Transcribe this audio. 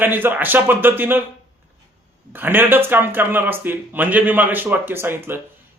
जर अशा पद्धतीनं घाणेरडच काम करणार असतील, म्हणजे मी मागाशी वाक्य सांगितलं.